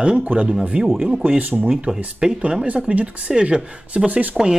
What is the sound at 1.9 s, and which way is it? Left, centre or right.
Speech, right.